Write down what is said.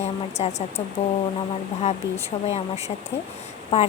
আমার চাচাতো বোন, আমার ভাবি সবাই আমার সাথে।